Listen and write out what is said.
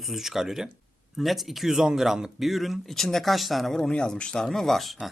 33 kalori. Net 210 gramlık bir ürün. İçinde kaç tane var onu yazmışlar mı? Var. Heh.